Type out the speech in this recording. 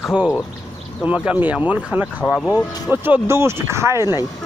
দেখো, তোমাকে আমি এমন খানা খাওয়াবো, ও 14 গোষ্ঠী খায় নাই।